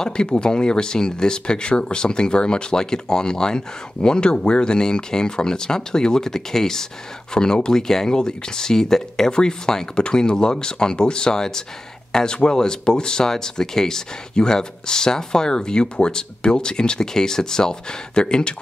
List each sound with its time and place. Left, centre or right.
0.0 s speech: left